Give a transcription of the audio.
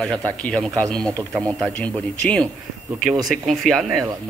Já tá aqui, já no caso no motor que tá montadinho, bonitinho, do que você confiar nela.